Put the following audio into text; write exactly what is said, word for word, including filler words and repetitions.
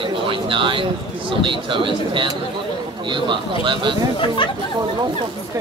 Boy nine, Solito is ten, Yuma eleven.